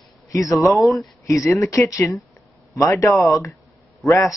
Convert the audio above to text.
He's alone. He's in the kitchen. My dog, Rasta.